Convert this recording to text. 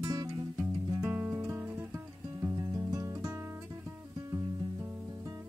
(no speech)